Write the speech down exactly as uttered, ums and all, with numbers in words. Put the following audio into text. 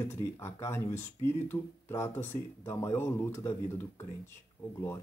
Entre a carne e o espírito, trata-se da maior luta da vida do crente. Oh, glória!